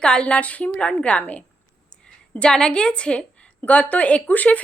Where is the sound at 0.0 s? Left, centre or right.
Left.